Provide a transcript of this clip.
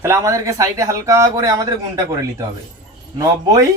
তাহলে আমাদেরকে সাইডে হালকা করে আমাদের গুণটা করে নিতে হবে। 90।